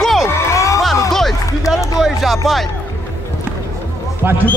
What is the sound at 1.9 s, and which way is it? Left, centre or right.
Speech, centre.